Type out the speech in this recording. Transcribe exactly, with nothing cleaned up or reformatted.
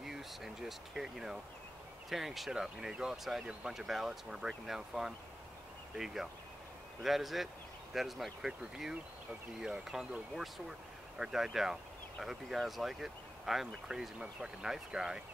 Use and just, you know, tearing shit up. You know, you go outside, you have a bunch of ballots, want to break them down fun. There you go. But that is it. That is my quick review of the uh, Condor Warsword, or Daidao. I hope you guys like it. I am the crazy motherfucking knife guy.